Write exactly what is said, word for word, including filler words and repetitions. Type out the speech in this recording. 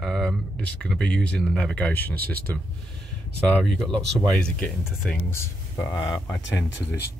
Um, this is gonna be using the navigation system. So you've got lots of ways of getting to things, but uh, I tend to just